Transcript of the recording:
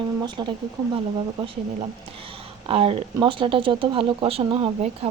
আমি মশলাটাকে খুব ভালোভাবে কষিয়ে নিলাম। আর মশলাটা যত ভালো কষানো হবে,